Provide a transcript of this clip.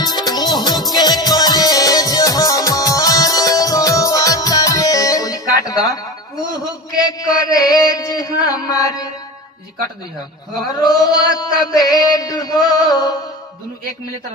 मुँह के करेज हमार रोवत बे। ओही काट दा। कुहू के करेज हमार जी कट दी है। रोवत बेड हो। दोनों एक मिले।